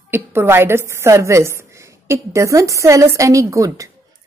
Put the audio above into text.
It provides service. It doesn't sell us any good.